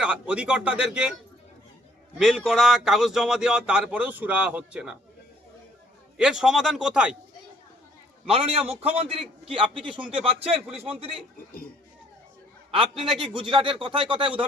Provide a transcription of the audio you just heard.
অধিকর্তাদেরকে mail করা, কাগজ জমা দেওয়া, তারপরেও সুরাহা হচ্ছে না। এর সমাধান কোথায়? মাননীয় মুখ্যমন্ত্রী, কি আপনি কি শুনতে পাচ্ছেন? পুলিশ মন্ত্রী, আপনি নাকি গুজরাটের কথায় কথায় উদাহরণ।